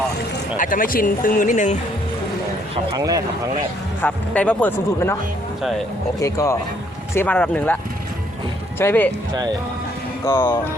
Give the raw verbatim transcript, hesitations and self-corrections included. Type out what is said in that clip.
อาจจะไม่ชินตึงมือนิดนึง ขับครั้งแรกขับครั้งแรก ครับ แต่มาเปิดสูงสุดแล้วเนาะ ใช่ โอเคก็ safe มาระดับหนึ่งแล้ว ใช่ไหมพี่ ใช่ ก็